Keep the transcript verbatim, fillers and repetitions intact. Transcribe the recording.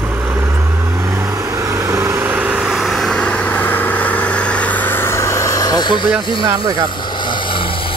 ขอบคุณไปยังทีมงานด้วยครับ